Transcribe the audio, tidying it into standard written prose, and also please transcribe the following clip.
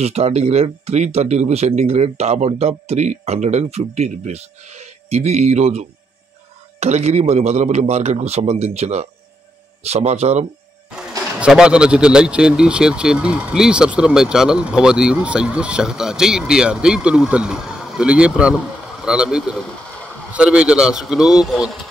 Starting rate 330 rupees, ending rate top and top 350 rupees. ఇది ఈరోజు కలికిరి మరియు మదనపల్లి మార్కెట్కు సంబంధించిన సమాచారం. సమాచారం నచ్చితే లైక్ చేయండి, షేర్ చేయండి. Please subscribe my channel. భవదీయుడు Syed షహతా. జై ఎన్టీఆర్, జై తెలుగు తల్లి. తెలుగే ప్రాణం, ప్రాణమే తెలుగు. సర్వే జనా సుఖినో భవంతు.